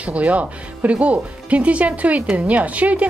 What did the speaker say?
주고요. 그리고 빈티지한 트위드는요, shielding.